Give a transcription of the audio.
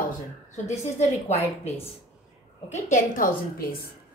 So this is the required place. Okay, 10,000 place.